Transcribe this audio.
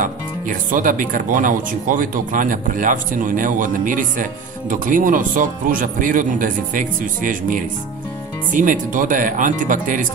Jer soda bikarbona učinkovito uklanja prljavštinu i neugodne mirise, dok limunov sok pruža prirodnu dezinfekciju i svjež miris. Cimet dodaje antibakterijska